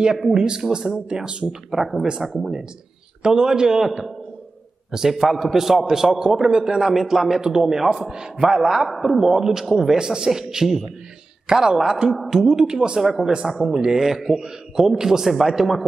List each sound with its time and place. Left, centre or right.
0.0 s speech: centre
1.7 s a man's voice: centre
5.1 s a man's voice: centre
8.8 s a man's voice: centre
12.2 s a man's voice: centre
13.0 s a man's voice: centre